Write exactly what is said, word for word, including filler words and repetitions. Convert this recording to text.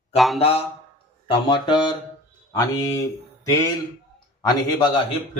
कांदा, टमाटर आणि तेल. आणि हे बघा, हे.